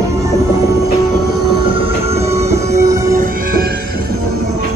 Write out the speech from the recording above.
(no speech)